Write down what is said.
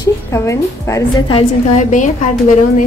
Tá vendo? Vários detalhes, então é bem a cara do verão, né?